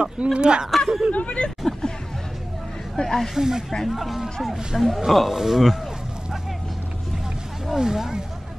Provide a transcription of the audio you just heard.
Look, Ashley and my friends, I should get them. Oh. Oh wow.